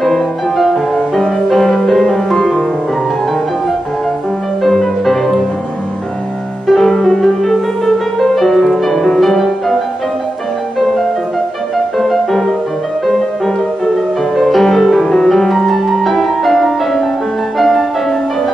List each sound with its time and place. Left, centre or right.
5.0 s music: centre
6.7 s music: centre
7.0 s music: centre
12.0 s music: centre
14.3 s music: centre